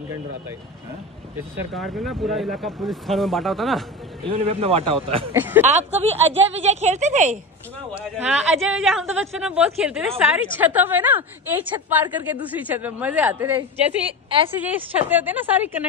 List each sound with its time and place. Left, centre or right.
1.7 s speech: centre
4.2 s speech: centre
5.3 s speech: centre
5.6 s speech: right
7.9 s speech: centre